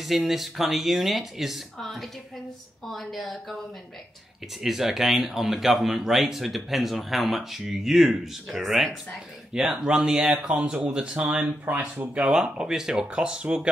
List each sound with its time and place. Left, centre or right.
0.0 s speech: centre
12.3 s speech: centre